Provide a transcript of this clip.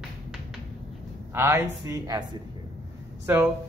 I see acid here. So